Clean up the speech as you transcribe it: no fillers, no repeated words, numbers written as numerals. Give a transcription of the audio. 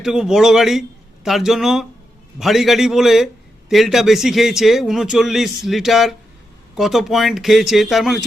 একটু বড় গাড়ি, তার জন্য ভারী গাড়ি বলে তেলটা বেশি খেয়েছে, 39 লিটার কত পয়েন্ট খেয়েছে, তার মানে।